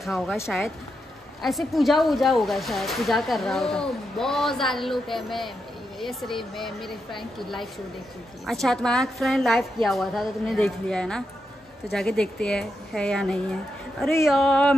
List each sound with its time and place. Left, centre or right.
0.0 s speech: centre
1.4 s speech: centre